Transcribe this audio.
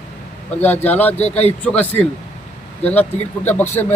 पण ज्याला जे काही इच्छुक असतील, ज्यांना तिकीट कुठल्या पक्ष.